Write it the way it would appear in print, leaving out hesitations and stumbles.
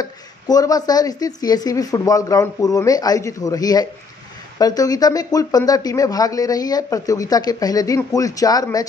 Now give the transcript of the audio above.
कोरबा शहर स्थित CSEB football ground पूर्व में आयोजित हो रही है। प्रतियोगिता में कुल 15 टीमें भाग ले रही है। प्रतियोगिता के पहले दिन कुल 4 मैच।